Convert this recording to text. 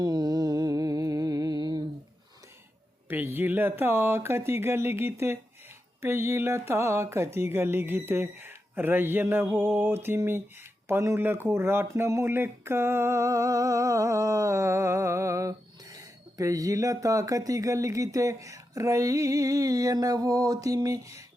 పెయ్యిల తాకతి గలిగితే, పెయ్యిల తాకతి గలిగితే రయ్యన ఓతిమి పనులకు రాట్నము లెక్క. పెయ్యిల తాకతి గలిగితే రయ్యన ఓతిమి.